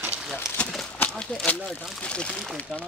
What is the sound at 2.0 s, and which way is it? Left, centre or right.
Speech, left.